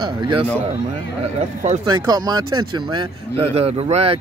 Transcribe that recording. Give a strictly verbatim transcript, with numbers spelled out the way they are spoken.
You know? Yes, sir, man. That's the first thing caught my attention, man. The, the, the rag.